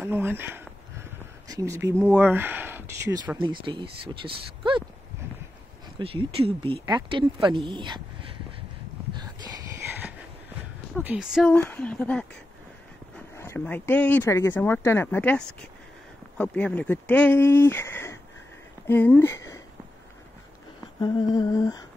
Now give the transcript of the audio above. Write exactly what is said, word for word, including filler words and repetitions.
One seems to be more to choose from these days, which is good, because YouTube be acting funny. Okay. Okay, so I'm gonna go back to my day, try to get some work done at my desk. Hope you're having a good day. And uh.